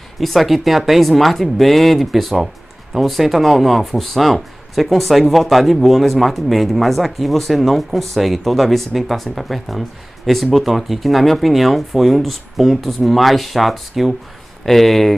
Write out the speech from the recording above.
Isso aqui tem até em Smart Band, pessoal. Então você entra na função, você consegue voltar de boa no Smart Band, mas aqui você não consegue. Toda vez você tem que estar sempre apertando esse botão aqui, que na minha opinião foi um dos pontos mais chatos que o